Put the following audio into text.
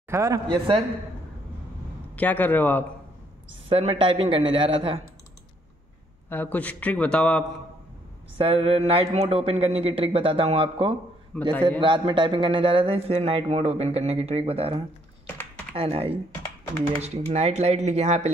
खर। Yes sir. क्या कर रहे हो आप? सर मैं टाइपिंग करने जा रहा था। कुछ ट्रिक बताओ आप। Sir night mode open करने की ट्रिक बताता हूँ आपको। जैसे रात में टाइपिंग करने जा रहा था इसलिए night mode open करने की ट्रिक बता रहा हूँ। NIGHT night light लिख यहाँ पे।